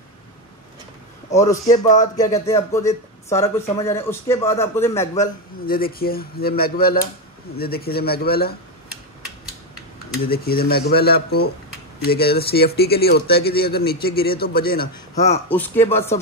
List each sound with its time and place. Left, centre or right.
1.3 s speech: centre
5.7 s speech: left
10.2 s speech: left
15.5 s speech: centre